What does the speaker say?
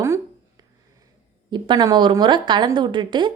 இப்போ நம்ம ஒரு முறை கலந்து விட்டுட்டு.